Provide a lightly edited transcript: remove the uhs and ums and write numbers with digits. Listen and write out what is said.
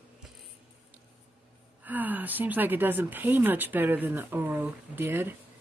Seems like it doesn't pay much better than the Oro did.